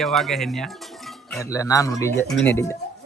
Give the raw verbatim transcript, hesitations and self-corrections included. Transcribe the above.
વાગે છે ત્યાં, એટલે નાનું DJ, mini DJ.